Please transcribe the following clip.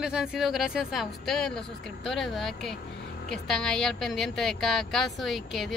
Han sido gracias a ustedes, los suscriptores, ¿verdad? Que están ahí al pendiente de cada caso y que Dios